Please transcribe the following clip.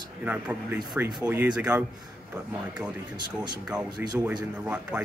You know, probably 3-4 years ago. But my God, he can score some goals. He's always in the right place.